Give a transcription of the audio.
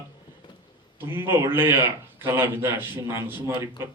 ತುಂಬ ಒಳ್ಳೆಯ ಕಲಾವಿದ ಅಶ್ವಿನ್. ನಾನು ಸುಮಾರು 20.